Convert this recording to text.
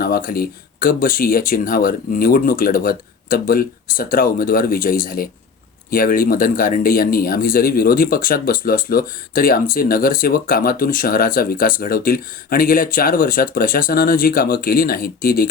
नावाखाली कपबशी या चिन्हावर निवडणूक लढवत तब्बल 17 उमेदवार विजयी झाले. यावेळी मदन कारंडे यांनी आम्ही जरी विरोधी पक्षात बसलो असलो तरी आमचे नगरसेवक कामातून शहराचा विकास घडवतील आणि गेल्या 4 वर्षात प्रशासनानं जी कामं केली नाहीत ती देखील.